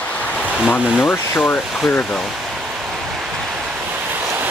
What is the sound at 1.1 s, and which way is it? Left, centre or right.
Speech, left.